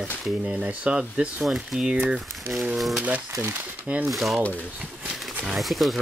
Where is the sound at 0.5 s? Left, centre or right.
Right.